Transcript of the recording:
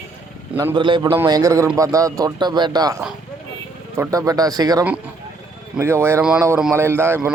நண்பர்களே, இப்போ நம்ம எங்கே இருக்கிறோன்னு பார்த்தா தொட்டபெட்டா சிகரம், மிக உயரமான ஒரு மலையில் தான் இப்போ.